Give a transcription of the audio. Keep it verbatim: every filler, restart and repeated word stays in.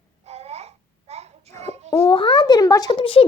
Evet. Ben uçarak geçtim. Oha derim, başka da bir şey.